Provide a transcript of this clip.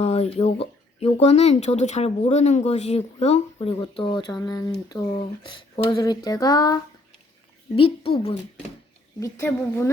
요거는 저도 잘 모르는 것이고요. 그리고 또 저는 또 보여드릴 때가 밑부분, 밑에 부분은.